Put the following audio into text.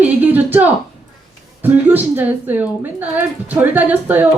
얘기해줬죠? 불교 신자였어요. 맨날 절 다녔어요.